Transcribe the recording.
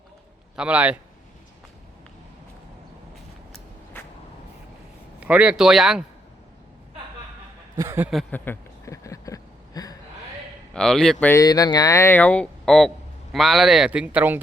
ทำอะไร เขาเรียกตัวยัง เอาเรียกไปนั่นไง เขาออกมาแล้วเด้ถึงตรง